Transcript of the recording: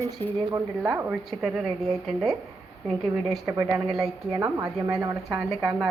ചീരയും കൊണ്ടുള്ള ഒഴിച്ചുകറി റെഡി ആയിട്ടുണ്ട്. നിങ്ങൾക്ക് വീഡിയോ ഇഷ്ടപ്പെടുകയാണെങ്കിൽ ലൈക്ക് ചെയ്യണം. ആദ്യമായി നമ്മുടെ ചാനൽ കാണുന്ന